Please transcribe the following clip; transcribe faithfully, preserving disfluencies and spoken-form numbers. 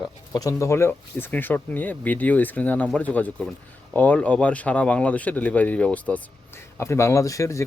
পছন্দ হলে স্ক্রিনশট নিয়ে ভিডিও স্ক্রিনে দেওয়া নাম্বারে যোগাযোগ করবেন। অল ওভার সারা বাংলাদেশে ডেলিভারির ব্যবস্থা আছে। আপনি বাংলাদেশের যে।